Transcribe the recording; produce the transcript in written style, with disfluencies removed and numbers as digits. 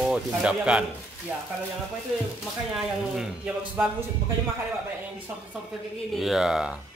Oh, diendapkan. Ya, kalau yang apa itu makanya yang bagus-bagus, makanya mahal ya Pak, banyak yang disortir-sortir kayak gini. Iya.